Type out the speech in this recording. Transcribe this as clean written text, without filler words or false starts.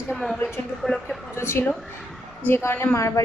মঙ্গলচণ্ডী উপলক্ষে পুজো ছিল, যে কারণে মার বাড়ি।